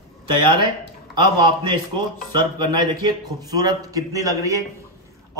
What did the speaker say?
तैयार है। अब आपने इसको सर्व करना है। देखिए खूबसूरत कितनी लग रही है।